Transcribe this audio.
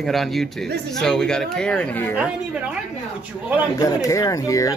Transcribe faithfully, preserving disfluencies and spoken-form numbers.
It on YouTube. Listen, so we got a Karen here. I ain't even arguing with you. All I'm We got a Karen here.